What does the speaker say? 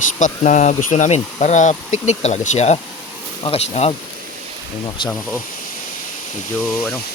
Spot na gusto namin para picnic talaga siya, mga kaisnag. May mga kasama ko, oh. Medyo ano.